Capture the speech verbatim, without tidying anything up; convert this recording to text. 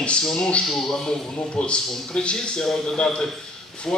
Eu nu știu, nu, nu pot spun precis, erau deodată.